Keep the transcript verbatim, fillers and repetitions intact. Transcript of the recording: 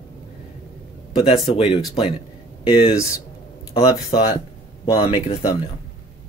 But that's the way to explain it, is I'll have a thought while I'm making a thumbnail.